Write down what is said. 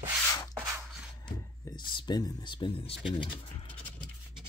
It's spinning, it's spinning, it's spinning.